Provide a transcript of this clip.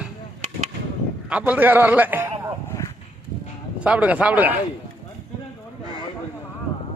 அப்பளத்துக்கார வரல. சாப்பிடுங்க சாப்பிடுங்க.